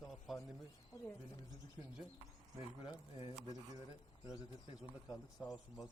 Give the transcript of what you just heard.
Ama pandemi belimizi bükünce mecburen belediyelere müracaat etmek zorunda kaldık. Sağ olsun.